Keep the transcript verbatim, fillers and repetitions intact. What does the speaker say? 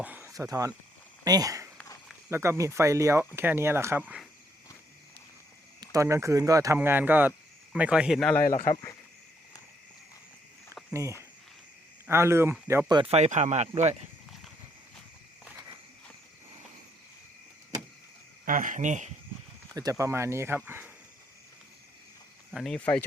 สะท้อน นี่ แล้วก็มีไฟเลี้ยวแค่นี้แหละครับ ตอนกลางคืนก็ทำงานก็ไม่ค่อยเห็นอะไรหรอกครับ นี่ อ้าวลืม เดี๋ยวเปิดไฟผ่าหมากด้วย อ่ะ นี่ ก็จะประมาณนี้ครับ อันนี้ไฟ